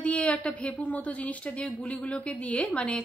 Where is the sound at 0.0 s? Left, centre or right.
Centre.